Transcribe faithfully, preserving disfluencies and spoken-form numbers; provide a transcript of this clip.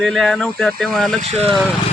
दिलेल्या नव्हत्या तेव्हा लक्ष.